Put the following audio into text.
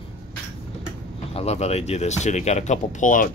I love how they do this too. They got a couple pull-out